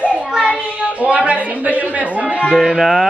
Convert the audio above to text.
Un abracito y un beso. De nada.